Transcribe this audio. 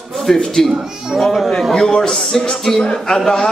15. You were 16 and a half.